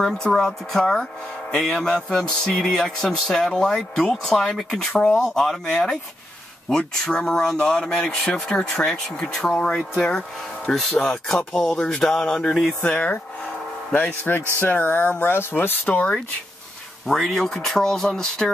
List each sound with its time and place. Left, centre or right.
0.0 s speech: centre
12.8 s cattle: left
14.6 s speech: left
17.2 s speech: centre